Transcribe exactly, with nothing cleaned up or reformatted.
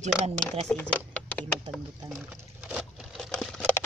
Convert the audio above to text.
Videohan mientras ijo imo pagbutang.